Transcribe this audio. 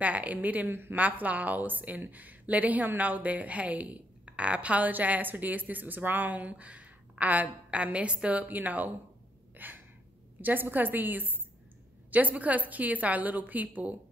By admitting my flaws and letting him know that, hey, I apologize for this. This was wrong. I messed up, you know. Just because kids are little people.